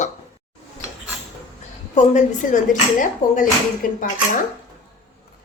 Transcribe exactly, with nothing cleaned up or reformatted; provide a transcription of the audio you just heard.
Pongal whistle வந்துருச்சுங்க. பொங்கல் எப்படி இருக்குன்னு பார்க்கலாம்.